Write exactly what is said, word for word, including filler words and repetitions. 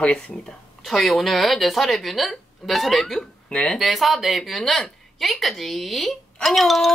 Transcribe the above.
하겠습니다. 저희 오늘 내사 리뷰는 내사 리뷰? 네. 내사 리뷰는 여기까지. 안녕.